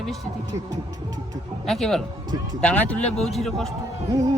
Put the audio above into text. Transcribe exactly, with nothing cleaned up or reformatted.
বৃষ্টিতে কি ঠিক ঠিক ঠিক ঠিক ঠিক নাকি বলো? ঠিক ঠিক। ডাঙায় তুললে বউঝিরও কষ্ট। হুম।